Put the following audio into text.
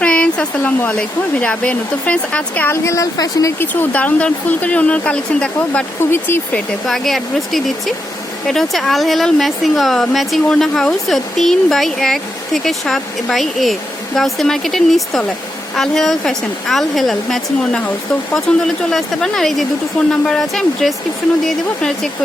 Friends, আসসালামু আলাইকুম, আমি রাবেয়া। তো ফ্রেন্ডস, আজকে আল হেলাল ফ্যাশনের কিছু দারুণ দারুণ ফুলকারি ওনার কালেকশন দেখাবো, বাট খুবই চিপ রেটে। তো আগে অ্যাড্রেসটি দিচ্ছি। এটা হচ্ছে আল হেলাল ম্যাচিং ওড়না হাউস, 3/1 থেকে 7/A, Gausia মার্কেটের নিচতলায় আল হেলাল ফ্যাশন, আল হেলাল ম্যাচিং ওড়না হাউস। তো পছন্দ হলে চলে আসতে পারেন। আর এই যে দুটো ফোন নাম্বার আছে, আমি ডেসক্রিপশনও দিয়ে দেবো, আপনারা চেক করে।